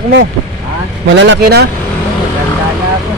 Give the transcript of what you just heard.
Mo? Ha? Malalaki na? Maganda na ako.